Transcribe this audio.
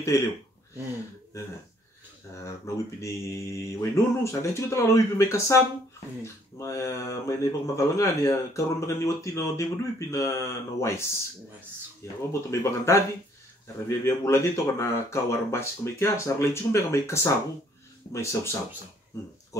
Tailevu. Na Wipi ni Wainunu, sa qai tiko tale ga na Wipi mai Kasavu. Mai na ivakamacala ga ni karua beka ni watina o David Wipi na Wise. Wise. Ia, vakabauta mai Vagadaci. Era viavia vulaci toka na kawa era basika mai kea, sa ra lai tiko beka mai Kasavu, mai Savusavu. Ko